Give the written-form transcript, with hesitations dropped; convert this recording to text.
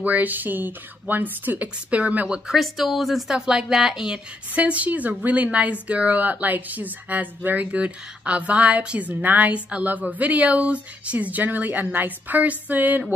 Where she wants to experiment with crystals and stuff like that. And since she's a really nice girl, like she has very good vibe, she's nice, I love her videos, she's generally a nice person.